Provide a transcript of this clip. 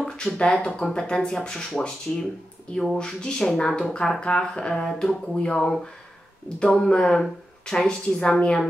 Druk 3D to kompetencja przyszłości. Już dzisiaj na drukarkach drukują domy, części zamienne.